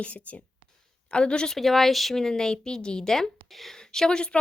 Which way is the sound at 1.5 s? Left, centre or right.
Centre.